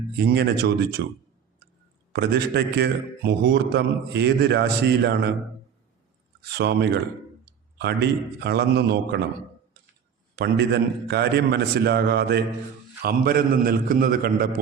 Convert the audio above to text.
ഇങ്ങനെ ചോദിച്ചു: പ്രതിഷ്ഠയ്ക്ക് മുഹൂർത്തം ഏത് രാശിയിലാണ്? സ്വാമികൾ: അടി അളന്നു നോക്കണം. പണ്ഡിതൻ കാര്യം മനസ്സിലാകാതെ അമ്പരന്ന് നിൽക്കുന്നത് കണ്ടപ്പോൾ.